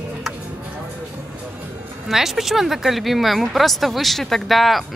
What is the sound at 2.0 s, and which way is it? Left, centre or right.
Speech, centre.